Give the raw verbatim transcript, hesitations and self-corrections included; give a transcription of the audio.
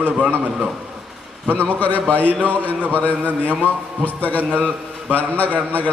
വേണമല്ലോ. ഇപ്പം നമുക്കറിയാം, ബൈലോ എന്ന് പറയുന്ന നിയമ പുസ്തകങ്ങൾ, ഭരണഘടനകൾ.